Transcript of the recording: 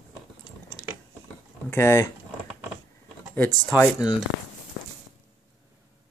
Okay, it's tightened.